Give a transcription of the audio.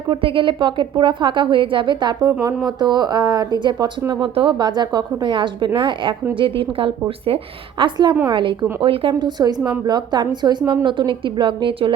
করতে গেলে পকেট পুরো ফাঁকা হয়ে যাবে, তারপর মন মতো নিজের পছন্দ মতো বাজার কখনোই আসবে না এখন যে দিনকাল পড়ছে। আসসালামু আলাইকুম, welcome to সইসমাম blog. তো আমি সইসমাম নতুন একটি ব্লগ নিয়ে চলে